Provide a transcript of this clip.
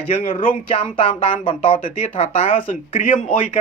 យើងរងចាំតាមដានបន្តទៅទៀតថាតើសង្គ្រាមអ៊ុយ។